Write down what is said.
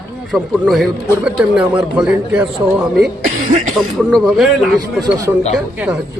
সম্পূর্ণ হেল্প করবে, তেমনি আমার ভলেন্টিয়ার সহ আমি সম্পূর্ণভাবে পুলিশ প্রশাসনকে সাহায্য।